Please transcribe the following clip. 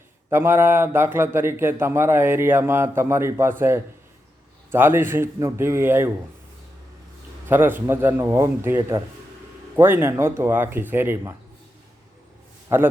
તમારા દાખલા તરીકે તમારા એરિયામાં તમારી પાસે 40 ઇંચનું ટીવી આવ્યું, સરસ મજાનું હોમ થિયેટર, કોઈને નહોતું આખી શેરીમાં, એટલે.